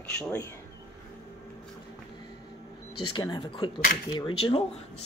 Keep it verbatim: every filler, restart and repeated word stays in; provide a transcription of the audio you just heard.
Actually, just going to have a quick look at the original.